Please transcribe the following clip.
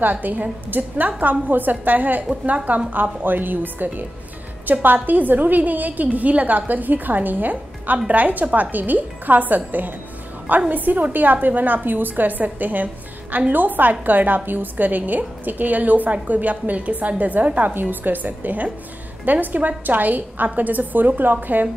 लगाते हैं, जितना कम हो सकता है उतना कम आप ऑयल यूज़ करिए। चपाती ज़रूरी नहीं है कि घी लगाकर ही खानी है, आप ड्राई चपाती भी खा सकते हैं। और मिस्सी रोटी आप इवन आप यूज़ कर सकते हैं। And low fat curd आप यूज़ करेंगे, ठीक है, या लो फैट कोई भी आप मिल्क के साथ डेजर्ट आप यूज़ कर सकते हैं। Then उसके बाद चाय आपका जैसे 4 o'clock है।